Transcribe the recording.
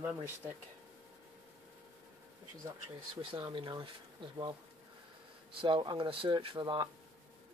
Memory stick, which is actually a Swiss Army knife as well. So I'm going to search for that.